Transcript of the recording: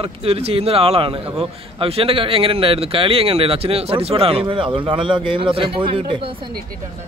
ഒരു ചെയ്യുന്ന ഒരാളാണ്. അപ്പോൾ അഭിഷേന്റെ എങ്ങനെ ഉണ്ടായിരുന്നു കളി? എങ്ങനെ ഉണ്ടായിരുന്നു? അച്ഛന് സാറ്റിസ്ഫൈഡ് ആണോ? അതുകൊണ്ടാണല്ലോ ഗെയിമിൽ അത്രയും പോയിന്റ് കിട്ടിയത്. 100% ഇട്ടിട്ടുണ്ട്.